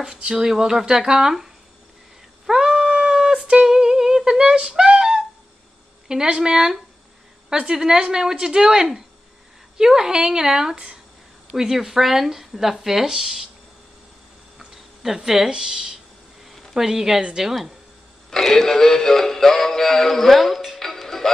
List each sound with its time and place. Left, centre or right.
0.0 s speech: right
2.4 s a sound: right
6.0 s speech: right
14.6 s a sound: right
15.5 s speech: right
18.3 s synthetic singing: centre
20.8 s music: centre